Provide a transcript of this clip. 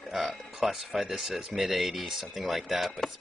classify this as mid-80s, something like that, but it's